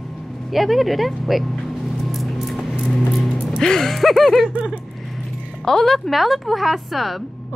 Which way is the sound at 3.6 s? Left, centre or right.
Centre.